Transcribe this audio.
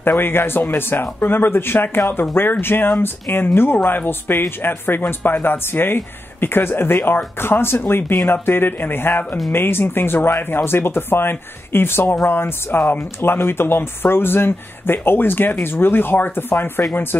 That way you guys don't miss out. Remember to check out the Rare Gems and New Arrivals page at fragrancebuy.ca because they are constantly being updated and they have amazing things arriving. I was able to find Yves Saint Laurent's La Nuit de l'Homme Frozen. They always get these really hard to find fragrances.